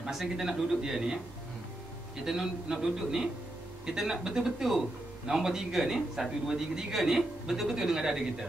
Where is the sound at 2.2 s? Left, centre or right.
Centre.